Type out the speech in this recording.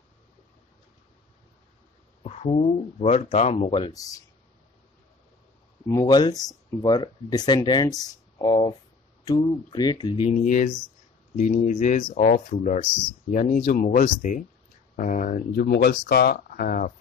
Who were the Mughals? Mughals were descendants of two great lineages of rulers. यानी जो Mughals थे, जो Mughals का।